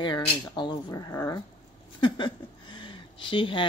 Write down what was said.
Hair is all over her. She